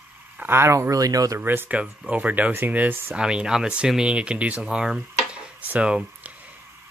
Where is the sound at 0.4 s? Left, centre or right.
Right.